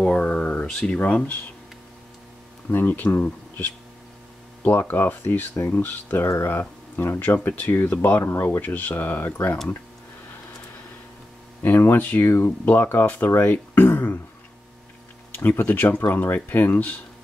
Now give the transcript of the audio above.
Or cdroms. And then you can just block off these things that are, you know, jump it to the bottom row, which is ground. And once you block off the right, you put the jumper on the right pins.